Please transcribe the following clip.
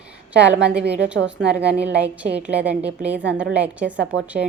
చాలామంది వీడియో చూస్తున్నారు కానీ లైక్ చేయట్లేదండి. ప్లీజ్ అందరూ లైక్ చేసి సపోర్ట్ చేయండి.